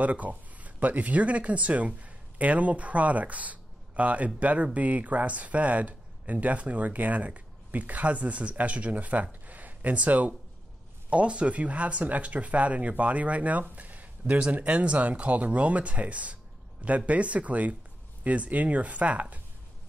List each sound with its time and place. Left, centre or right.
0.0 s speech: right